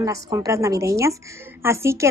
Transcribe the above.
Las compras navideñas. Así que